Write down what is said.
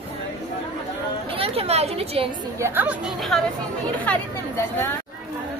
اینم که معجون جنسینگه. اما این همه فیلم می‌گیری خرید نمی‌زنی نه؟